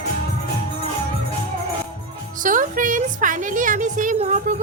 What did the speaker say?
So friends, finally আমি সেই মহাপ্রভু।